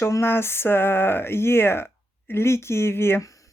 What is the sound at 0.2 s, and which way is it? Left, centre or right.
Speech, left.